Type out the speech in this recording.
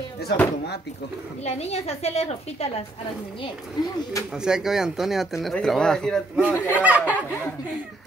Es automático. Y las niñas hacerle ropita a las muñecas. O sea que hoy Antonia va a tener trabajo. Decir a tu mamá que va.